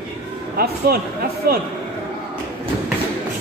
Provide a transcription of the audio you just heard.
Have fun, have fun.